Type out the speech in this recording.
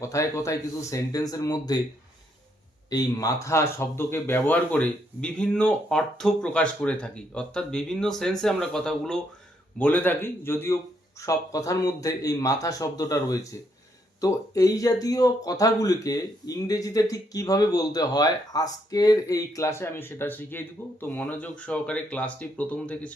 কথায় কথায় কিছু সেন্টেন্সের মধ্যে এই মাথা শব্দকে ব্যবহার করে বিভিন্ন অর্থ প্রকাশ করে থাকি, অর্থাৎ বিভিন্ন সেন্সে আমরা কথাগুলো বলে থাকি, যদিও সব কথার মধ্যে এই মাথা শব্দটা রয়েছে। তো এই জাতীয় কথাগুলিকে ইংরেজিতে ঠিক কিভাবে বলতে হয়, আজকের এই ক্লাসে আমি সেটা শিখিয়ে দিব। তো মনোযোগ সহকারে ক্লাসটি প্রথম থেকে।